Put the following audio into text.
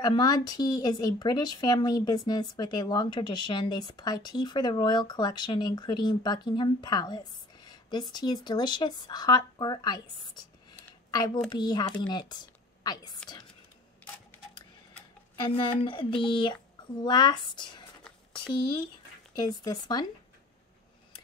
Ahmad Tea is a British family business with a long tradition. They supply tea for the royal collection, including Buckingham Palace. This tea is delicious, hot or iced. I will be having it iced. And then the last tea is this one.